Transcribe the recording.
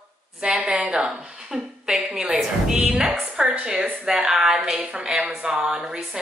Xanthan gum. Thank me later. The next purchase that I made from Amazon recently